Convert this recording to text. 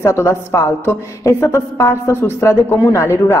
D'asfalto è stata sparsa su strade comunali rurali.